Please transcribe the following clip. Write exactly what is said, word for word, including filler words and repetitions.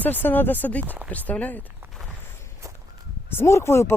Це все треба садити, представляєте? З морквою.